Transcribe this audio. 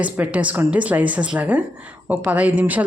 పెట్టేసుకోండి స్లైసెస్ లాగా. ఒక 15 నిమిషాలు.